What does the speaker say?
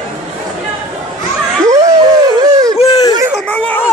Oui.